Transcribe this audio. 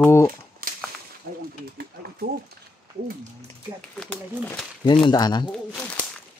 Ay, ang creepy. Ay, ito. Oh my God, ito na yun. Yan yung daanan? Oo, ito.